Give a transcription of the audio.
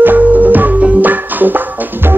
(no speech)